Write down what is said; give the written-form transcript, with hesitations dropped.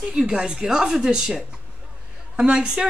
You guys get off of this shit? I'm like, seriously.